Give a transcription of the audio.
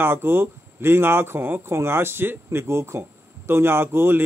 9 4 5 ခွန် ခွန် 5 8 2 9 ခွန် 3 9 4။